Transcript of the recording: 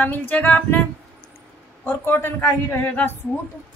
मिल जाएगा आपने, और कॉटन का ही रहेगा सूट।